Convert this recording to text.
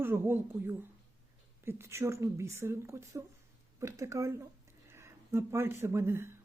Голкою під чорну бісеринку цю вертикально. На пальці в мене.